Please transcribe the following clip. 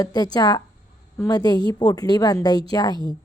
त्याच्यामध्ये ही पोटली बांधायची आहे.